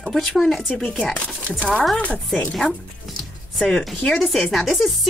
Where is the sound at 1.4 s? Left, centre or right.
Left.